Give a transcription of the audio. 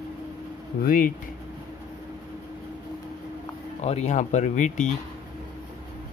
Wheat और यहाँ पर VT।